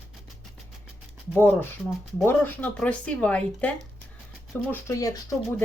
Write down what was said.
Борошно. Борошно просівайте, тому що якщо буде